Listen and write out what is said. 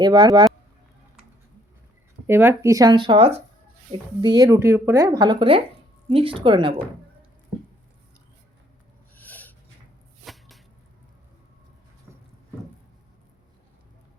এবার কিষান সস দিয়ে রুটির উপরে ভালো করে মিক্সড করে নেব।